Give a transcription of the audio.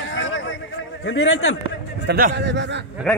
Kem bi rel tem. Step da.